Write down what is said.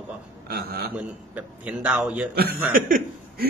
อ่าฮะ เหมือนแบบเห็นดาวเยอะมาก